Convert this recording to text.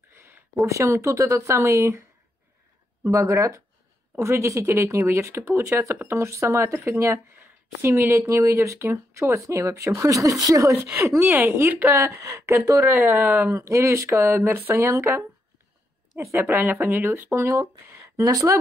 В общем, тут этот самый Баграт уже 10-летней выдержки получается, потому что сама эта фигня 7-летней выдержки. Что с ней вообще можно делать? Не, Ирка, которая Иришка Мерсоненко, если я правильно фамилию вспомнила, нашла.